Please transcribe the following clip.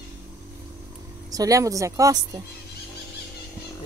O senhor lembra do Zé Costa?